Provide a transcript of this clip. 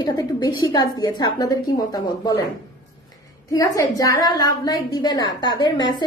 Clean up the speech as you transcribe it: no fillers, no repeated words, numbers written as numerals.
এটাতে একটু বেশি কাজ দিয়েছে, আপনাদের কি মতামত বলেন? ঠিক আছে, যারা লাভ লাইক দিবে না তাদের মেসেজ।